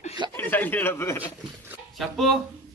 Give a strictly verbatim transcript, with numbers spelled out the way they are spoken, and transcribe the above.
Siapa?